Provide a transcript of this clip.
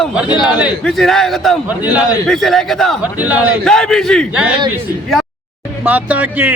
BC నాయకత్వం, BC ఐక్యత, జై బీసీ. మాతాకి.